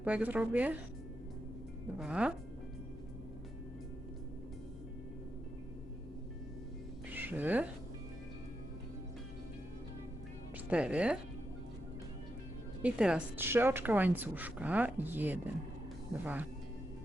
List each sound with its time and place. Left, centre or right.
0.0 s a woman's voice: centre
2.0 s speech: centre
7.1 s speech: centre
10.7 s speech: centre
12.8 s a woman's voice: centre